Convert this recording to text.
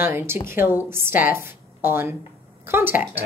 Known to kill staph on contact.